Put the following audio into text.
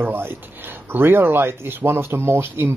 Light. Rear light is one of the most